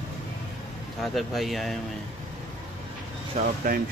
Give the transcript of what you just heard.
साधक भाई आए हुए हैं। Shop time.